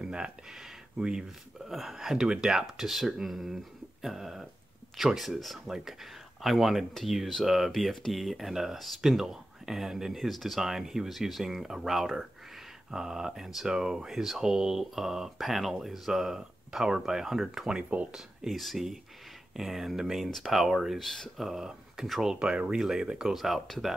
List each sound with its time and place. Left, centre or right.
0.0 s speech: centre
21.0 s speech: centre
21.5 s speech: centre
23.3 s speech: centre